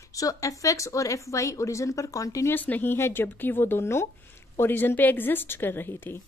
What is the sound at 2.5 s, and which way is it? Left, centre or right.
A woman's voice, left.